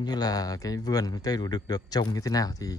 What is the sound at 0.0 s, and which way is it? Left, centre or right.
A man's voice, centre.